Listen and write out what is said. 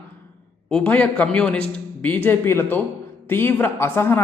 ఉభయ కమ్యూనిస్ట్, బీజేపీలతో తీవ్ర అసహనాన్ని.